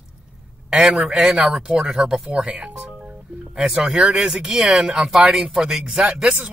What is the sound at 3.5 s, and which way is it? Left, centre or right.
Speech, centre.